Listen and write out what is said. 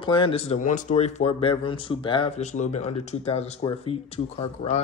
Plan. This is a 1-story, 4-bedroom, 2 bath, just a little bit under 2,000 square feet, 2-car garage.